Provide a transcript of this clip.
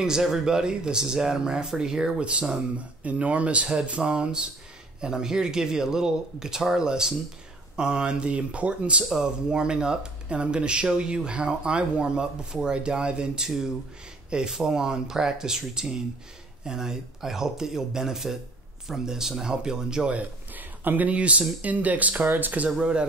Everybody, this is Adam Rafferty here with some enormous headphones, and I'm here to give you a little guitar lesson on the importance of warming up, and I'm going to show you how I warm up before I dive into a full-on practice routine, and I hope that you'll benefit from this, and I hope you'll enjoy it. I'm going to use some index cards because I wrote out